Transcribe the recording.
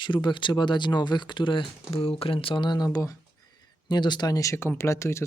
Śrubek trzeba dać nowych, które były ukręcone, no bo nie dostanie się kompletu i to.